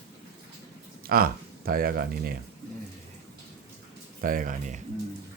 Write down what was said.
아, 다이아가 아니네요. 다이아가 아니에요.